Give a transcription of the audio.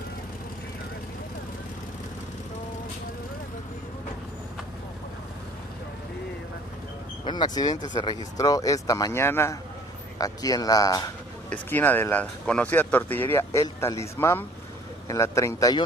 Un accidente se registró esta mañana aquí en la esquina de la conocida tortillería El Talismán, en la 31.